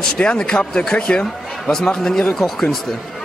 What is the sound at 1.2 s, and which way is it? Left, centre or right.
Speech, centre.